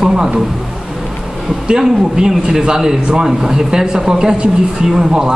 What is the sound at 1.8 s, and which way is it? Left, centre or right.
A man's voice, centre.